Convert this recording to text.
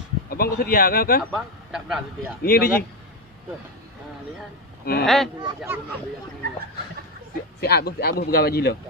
Abang kok setia kan, kan? Abang tak berat setia. Ngi di ji. Tu. Ha, lihat. Ajak rumah dia. Si Abuh, si Abuh peugah bak jih lom.